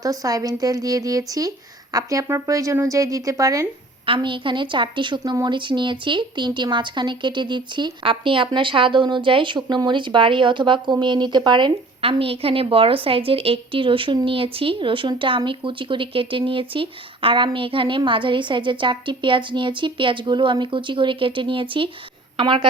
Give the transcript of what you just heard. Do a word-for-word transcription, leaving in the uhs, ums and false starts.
Soybean তেল দিয়ে দিয়েছি। আপনি আপনার প্রয়োজন অনুযায়ী দিতে পারেন। আমি এখানে চারটি শুকনো মরিচ নিয়েছি, তিনটি মাঝখানে কেটে দিচ্ছি। আপনি আপনার স্বাদ অনুযায়ী শুকনো মরিচ বাড়িয়ে অথবা কমিয়ে নিতে পারেন। আমি এখানে বড় সাইজের একটি রসুন নিয়েছি, রসুনটা আমি কুচি করে কেটে নিয়েছি। আর আমি এখানে মাঝারি সাইজের চারটি পেঁয়াজ নিয়েছি, পেঁয়াজগুলো আমি কুচি করে কেটে নিয়েছি। আমার।